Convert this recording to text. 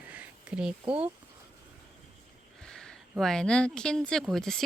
그리고 이 아이는 퀸즈 골드.